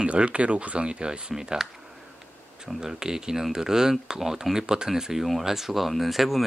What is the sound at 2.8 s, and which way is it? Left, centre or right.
Speech, centre.